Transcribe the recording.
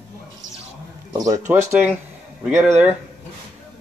A little bit of twisting, we get her there.